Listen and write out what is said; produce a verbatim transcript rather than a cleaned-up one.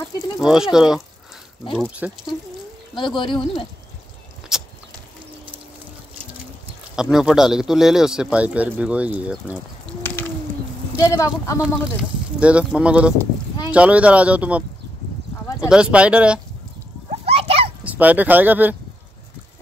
कितने वॉश करो धूप से। मतलब गोरी हूँ ना मैं। अपने ऊपर डालेगी तू, ले ले उससे पाइप यार, भिगोएगी अपने आप। दे दे बाबू, अब मम्मा को दे दो। दे दो मम्मा को दो। चलो इधर आ जाओ तुम अब। उधर स्पाइडर है, स्पाइडर खाएगा फिर।